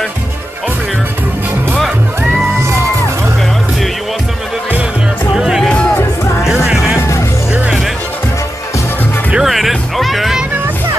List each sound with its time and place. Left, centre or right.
5.3 s music: centre
5.6 s music: centre
6.4 s music: centre
7.0 s music: left
9.3 s music: centre